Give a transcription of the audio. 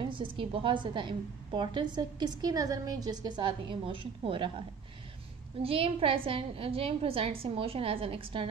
जिसकी बहुत ज़्यादा इम्पोर्टेंस है किसकी नज़र में, जिसके साथ इमोशन हो रहा है। James presents emotion as an external।